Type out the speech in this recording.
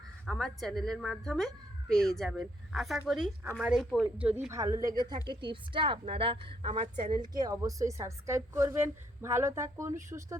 আমার চ্যানেলের মাধ্যমে পেয়ে যাবেন। আশা করি আমার এই যদি ভালো লেগে থাকে টিপসটা, আপনারা আমার চ্যানেলকে অবশ্যই সাবস্ক্রাইব করবেন। ভালো থাকুন, সুস্থ।